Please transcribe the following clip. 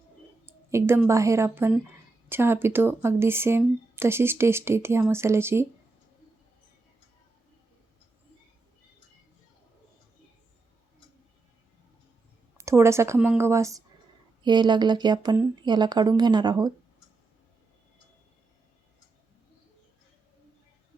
एकदम बाहेर आपण चहा पितो अगदी सेम तशीच टेस्ट येते ह्या मसाल्याची. थोडासा खमंग वास यायला लागला की आपण याला काढून घेणार आहोत.